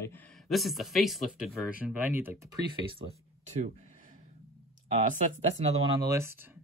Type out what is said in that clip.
This is the facelifted version, but I need like the pre-facelift too. So that's another one on the list.